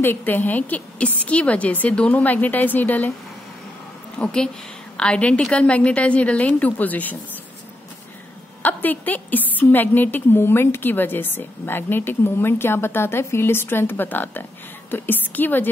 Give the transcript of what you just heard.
देखते हैं कि इसकी वजह से दोनों मैग्नेटाइज नीडल है, okay, identical magnetise needle है इन टू पोजीशंस। अब देखते हैं इस मैग्नेटिक मोमेंट की वजह से, मैग्नेटिक मोमेंट क्या बताता है, फील्ड स्ट्रेंथ बताता है, तो इसकी वजह।